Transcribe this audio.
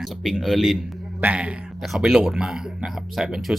สปริง Öhlins แต่เขาไปโหลดมานะครับ ใส่เป็นชุด